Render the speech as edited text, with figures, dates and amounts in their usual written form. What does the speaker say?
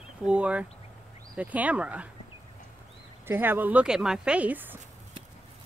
For the camera to have a look at my face.